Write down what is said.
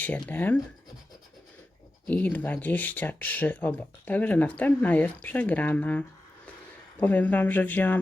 7 i 23 obok. Także następna jest przegrana. Powiem Wam, że wzięłam